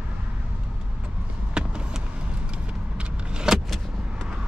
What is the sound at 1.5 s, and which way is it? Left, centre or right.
Vehicle, centre.